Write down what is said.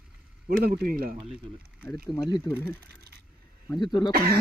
இவ்வளோ தான் குட்டுவீங்களா? மல்லித்தூள். அடுத்து மல்லித்தூள். மஞ்சத்தூள்ல கொஞ்சம்.